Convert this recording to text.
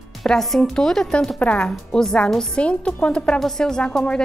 Para a cintura, tanto para usar no cinto, quanto para você usar como